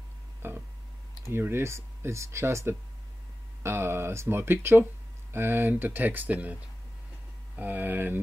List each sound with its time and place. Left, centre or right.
0.4 s a sound: right
1.3 s speech: right
7.5 s speech: right